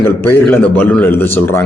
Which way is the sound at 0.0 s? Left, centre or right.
Centre.